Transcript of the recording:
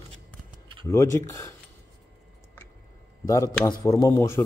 Logic, dar transformăm ușor.